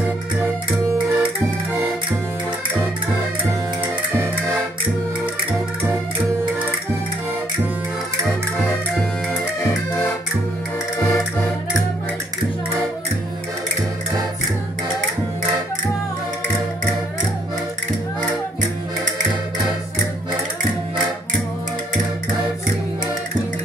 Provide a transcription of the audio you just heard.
(no speech)